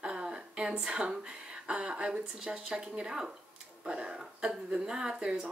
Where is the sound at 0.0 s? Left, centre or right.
Centre.